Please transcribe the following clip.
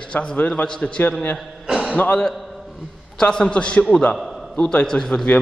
Czas wyrwać te ciernie, no ale czasem coś się uda. Tutaj coś wyrwiemy.